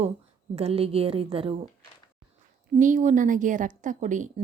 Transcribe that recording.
ಗಲ್ಲಿಗೇರಿದರು. ನೀವು ನನಗೆ ರಕ್ತ ಕೊಡಿ.